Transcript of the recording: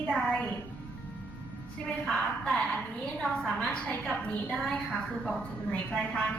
ใด ใช่ไหมคะ แต่อันนี้เราสามารถใช้กับนี้ได้ค่ะ คือบอกจุดหมายปลายทาง。